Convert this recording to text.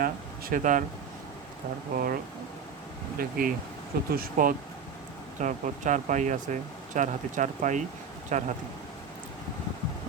সেতার, তারপর দেখি চতুষ্পদ, তারপর চার পাই আছে, চার হাতি, চার পাই, চার হাতি।